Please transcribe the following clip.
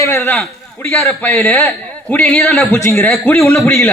தான் குடிகார பயலு, குடியை நீ தான்டா பூச்சிங்கிற, குடி ஒன்னும் பிடிக்கல.